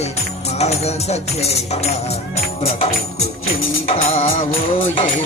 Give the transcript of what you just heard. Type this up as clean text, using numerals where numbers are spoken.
మారద చేత బ్రతుకు చింతావో.